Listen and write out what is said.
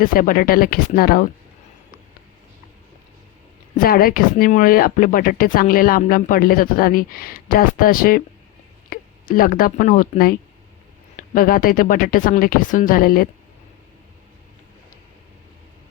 या बटाट्याला खिसणार आहोत. जाड्या खिसणीमुळे आपले बटाटे चांगले लांब लांब पडले जातात आणि जास्त असे लगदा पण होत नाही. बघा, आता इथे बटाटे चांगले खिसून झालेले आहेत.